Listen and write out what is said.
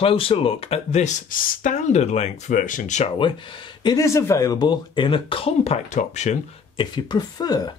Closer look at this standard length version, shall we? It is available in a compact option if you prefer.